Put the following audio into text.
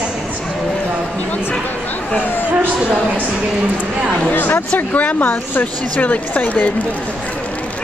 Seconds before the dog can leave. But first the dog has to get into the bow. That's her grandma, so she's really excited.